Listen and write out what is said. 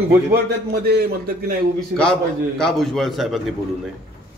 भुजबळ त्यात मध्ये म्हणतात की नाही, ओबीसी का? पाहिजे. का भुजबळ साहेबांनी बोलू नये?